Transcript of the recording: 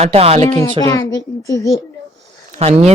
ఆలకించుడి. ఆలకించుడి. అన్య.